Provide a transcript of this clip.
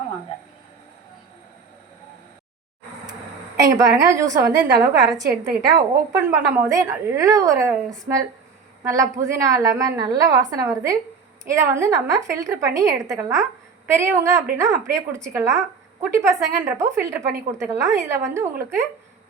வாங்க. இங்கே பாருங்கள், ஜூஸை வந்து இந்த அளவுக்கு அரைச்சி எடுத்துக்கிட்டேன். ஓப்பன் பண்ணும் போதே நல்ல ஒரு ஸ்மெல், நல்லா புதினா லெமன் நல்ல வாசனை வருது. இதை வந்து நம்ம ஃபில்ட்ரு பண்ணி எடுத்துக்கலாம். பெரியவங்க அப்படின்னா அப்படியே குடிச்சிக்கலாம். குட்டி பசங்கன்றப்போ ஃபில்ட்ரு பண்ணி கொடுத்துக்கலாம். இதில் வந்து உங்களுக்கு